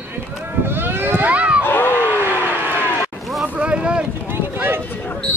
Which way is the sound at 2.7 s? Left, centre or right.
Left.